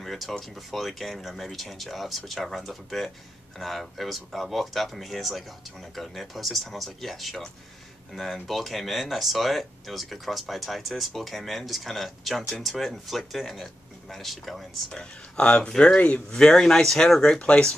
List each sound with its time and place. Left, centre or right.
0.0 s speech: centre
14.9 s speech: centre